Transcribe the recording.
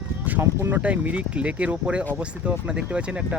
সম্পূর্ণটাই মিরিক লেকের ওপরে অবস্থিত। আপনারা দেখতে পাচ্ছেন একটা।